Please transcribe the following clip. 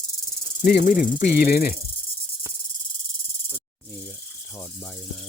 นี่ยังไม่ถึงปีเลยเนี่ย นี่ก็ถอดใบมา